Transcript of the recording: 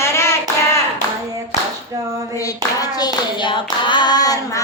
રાખ્યા. માએ કષ્ટ વેઠ્યા છે અપાર.